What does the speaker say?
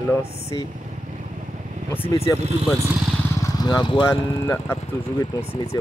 Lan se yon simetyè pou tout bandi. Miragwàn ap toujou ret yon simetyè.